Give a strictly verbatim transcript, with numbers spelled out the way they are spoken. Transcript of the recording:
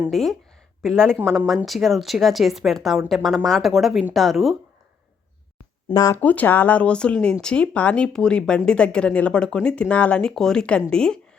అండి. పిల్లలకి మనం మంచిగా రుచిగా చేసి పెడతా ఉంటే మన మాట కూడా వింటారు. నాకు చాలా రోజుల నుంచి పానీపూరి బండి దగ్గర నిలబడుకొని తినాలని కోరికండి.